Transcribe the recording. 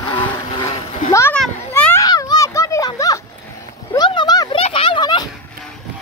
Vlogger कति जान्छ? रोक्नु भयो, ब्रेक हाल भने।